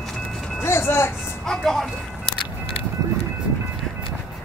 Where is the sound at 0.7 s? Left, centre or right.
Left.